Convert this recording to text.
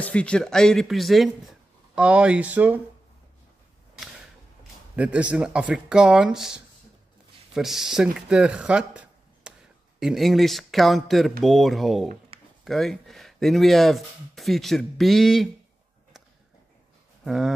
Feature A represent? A hierso. Dit is in Afrikaans versinkte gat. In English, counter borehole. Okay. Then we have feature B.